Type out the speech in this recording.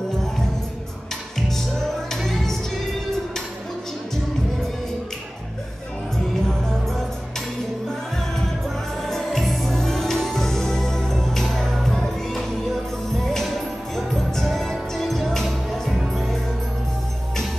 So I asked you, would you do me? Be on a run, being my wife. I will be your command, your protector, your best friend.